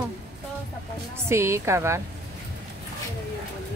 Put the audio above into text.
Todo está poblado. Sí, cabal.